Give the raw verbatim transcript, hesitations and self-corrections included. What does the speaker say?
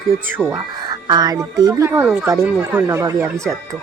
ছোঁয়া আর দেবীর অলঙ্কারে মুঘল নবাবী আভিজাত্য।